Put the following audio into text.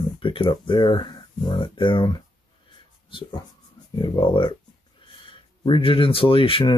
Pick it up there and run it down. So you have all that rigid insulation.